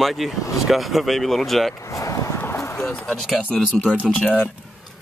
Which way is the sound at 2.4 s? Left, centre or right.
Left.